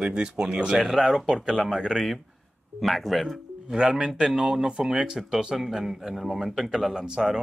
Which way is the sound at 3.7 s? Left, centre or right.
Centre.